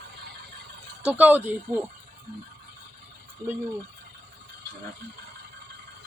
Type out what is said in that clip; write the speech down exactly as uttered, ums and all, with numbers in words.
ตัวเก่าดิปู่ ไม่อยู่ ครับ